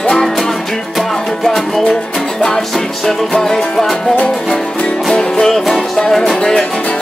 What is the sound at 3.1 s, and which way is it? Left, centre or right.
Music, centre.